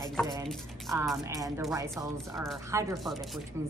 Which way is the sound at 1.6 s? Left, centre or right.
Centre.